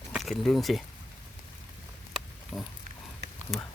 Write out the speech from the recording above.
ขึ้นดึงสิ